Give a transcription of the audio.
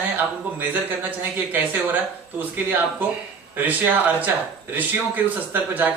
आप उनको मेजर करना चाहें कि ये कैसे हो रहा है, तो उसके लिए आपको ऋषिया अर्चा, ऋषियों के उस स्तर पर जाकर।